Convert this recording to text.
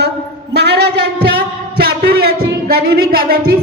महाराजांच्या चातुर्याची, गनिमी काव्याची.